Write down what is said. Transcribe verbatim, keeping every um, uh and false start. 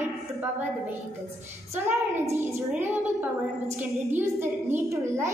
To power the vehicles. Solar energy is a renewable power which can reduce the need to rely